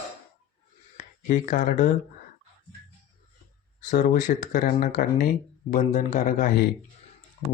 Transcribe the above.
हे कार्ड सर्व शेतकऱ्यांना काढणे बंधनकारक आहे.